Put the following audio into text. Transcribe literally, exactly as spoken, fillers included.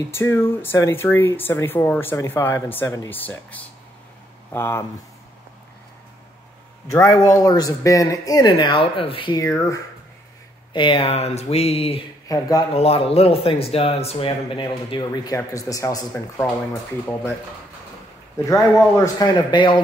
Two, seventy-three, seventy-four, seventy-five, and seventy-six. Um, drywallers have been in and out of here, and we have gotten a lot of little things done, so we haven't been able to do a recap because this house has been crawling with people, but the drywallers kind of bailed.